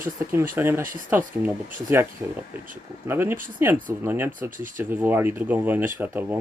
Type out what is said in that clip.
Z takim myśleniem rasistowskim, no bo przez jakich Europejczyków? Nawet nie przez Niemców. No Niemcy oczywiście wywołali II wojnę światową.